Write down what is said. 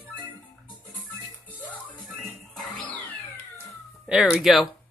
There we go.